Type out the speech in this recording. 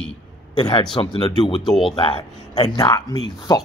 It had something to do with all that, and not me.